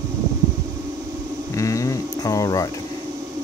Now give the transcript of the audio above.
All right.